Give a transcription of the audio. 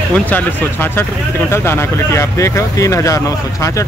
3966 रुपये प्रति क्विंटल। दाना क्वालिटी आप देख रहे हो। 3966।